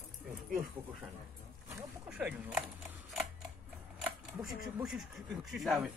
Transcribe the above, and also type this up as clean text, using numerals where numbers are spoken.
Już po koszeniu. No po koszeniu, no. Musisz, Krzysiek. Dawaj.